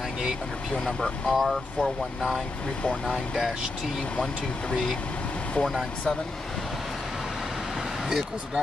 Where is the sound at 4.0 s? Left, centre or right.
Centre.